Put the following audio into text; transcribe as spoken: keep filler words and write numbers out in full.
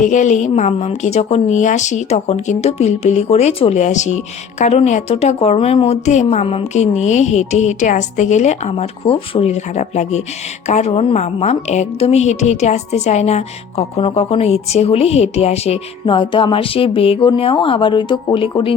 গেলেই মাম্মামকে যখন নিয়ে আসি তখন কিন্তু পিলপিলি করে চলে আসি, কারণ এতটা গরমের মধ্যে মাম্মামকে নিয়ে হেঁটে হেঁটে আসতে গেলে আমার খুব শরীর খারাপ লাগে। কারণ মাম্মাম একদমই হেঁটে হেঁটে আসতে চায় না, কখনো কখনো ইচ্ছে হলে হেঁটে আসে, নয়তো আমার সেই বেগও নেও আবার ওই তো কোলে করে।